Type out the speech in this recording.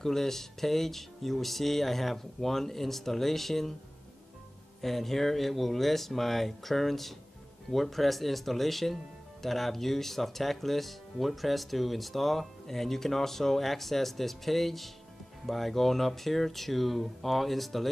Softaculous page, you will see I have one installation, and here it will list my current WordPress installation that I've used Softaculous WordPress to install. And you can also access this page by going up here to all